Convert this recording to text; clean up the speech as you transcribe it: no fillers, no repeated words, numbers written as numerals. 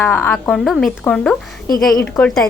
ಹಾಕ್ಕೊಂಡು ಮೆತ್ಕೊಂಡು ಈಗ ಇಟ್ಕೊಳ್ತಾ.